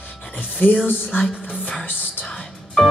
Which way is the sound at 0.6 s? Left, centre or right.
Left.